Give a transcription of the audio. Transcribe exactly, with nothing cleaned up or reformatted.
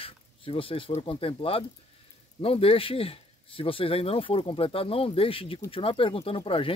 Se vocês foram contemplados, não deixe, se vocês ainda não foram completados, não deixe de continuar perguntando pra gente.